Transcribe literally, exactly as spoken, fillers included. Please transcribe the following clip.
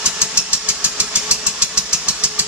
(no speech)